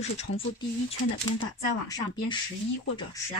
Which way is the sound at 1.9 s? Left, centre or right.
Centre.